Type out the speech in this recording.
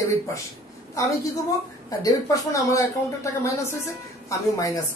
Debit পাশে। আমি কি করবো? ডেবিট পাশ মানে আমার অ্যাকাউন্টের টাকা মাইনাস হয়েছে, আমিও মাইনাস।